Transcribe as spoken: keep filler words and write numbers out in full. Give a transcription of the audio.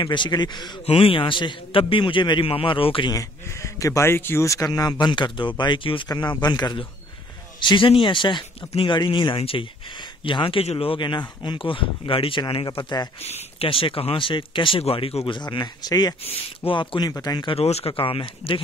Basically हूँ यहाँ से, तब भी मुझे मेरी मामा रोक रही हैं कि बाइक यूज़ करना बंद कर दो, बाइक यूज़ करना बंद कर दो। सीज़न ही ऐसा है, अपनी गाड़ी नहीं लानी चाहिए। यहाँ के जो लोग हैं ना, उनको गाड़ी चलाने का पता है, कैसे कहाँ से कैसे गाड़ी को गुजारना है, सही है, वो आपको नहीं पता, इनका रोज़ का काम है। देखें।